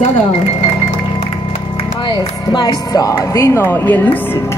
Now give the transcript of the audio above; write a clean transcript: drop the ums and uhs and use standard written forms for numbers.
Sada Maestro. Maestro Dino Jelusick.